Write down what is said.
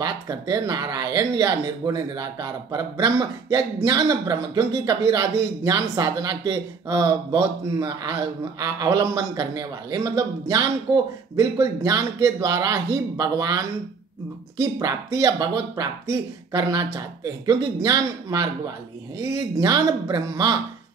बात करते हैं नारायण या निर्गुण निराकार परब्रह्म या ज्ञान ब्रह्म, क्योंकि कबीर आदि ज्ञान साधना के बहुत अवलंबन करने वाले, मतलब ज्ञान को बिल्कुल ज्ञान के द्वारा ही भगवान की प्राप्ति या भगवत प्राप्ति करना चाहते हैं, क्योंकि ज्ञान मार्ग वाली है ये ज्ञान ब्रह्मा।